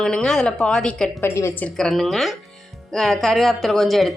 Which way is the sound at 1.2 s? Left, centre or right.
Left.